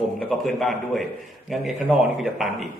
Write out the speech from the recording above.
มแล้วก็เพื่อนบ้านด้วย งั้นไอ้ข้างนอกนี่ก็จะตันอีก